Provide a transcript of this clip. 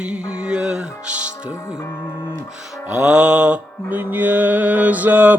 Jestem, a mnie.